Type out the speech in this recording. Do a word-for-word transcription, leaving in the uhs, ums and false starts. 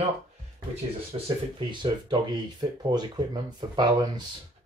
Which is a specific piece of doggy FitPaws equipment for balance.